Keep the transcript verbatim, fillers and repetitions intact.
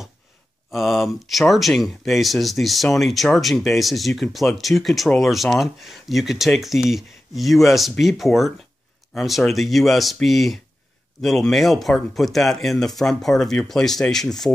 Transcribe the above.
um, charging bases, these Sony charging bases. You can plug two controllers on. You could take the U S B port, I'm sorry, the U S B little male part and put that in the front part of your PlayStation four.